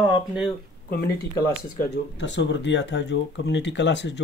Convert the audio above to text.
आपने community classes का जो तसव्वुर दिया था, जो कम्युनिटी क्लासेस जो।